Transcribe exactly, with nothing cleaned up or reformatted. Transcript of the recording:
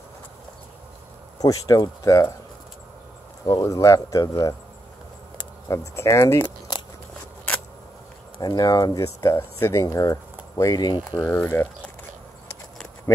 Pushed out uh, what was left of the of the candy, and now I'm just uh, sitting here waiting for her to.